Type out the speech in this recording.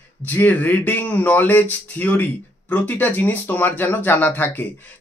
যে reading, knowledge, theory প্রতিটা জিনিস তোমার যেন জানা থাকে।